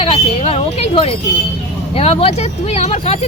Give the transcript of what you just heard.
গেছে, এবার ওকেই ধরেছে। এবার বলছে তুই আমার কাছে।